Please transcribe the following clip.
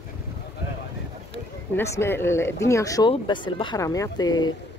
الناس الدنيا شوب، بس البحر عم يعطي.